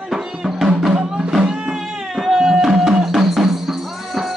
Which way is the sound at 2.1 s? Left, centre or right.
Centre.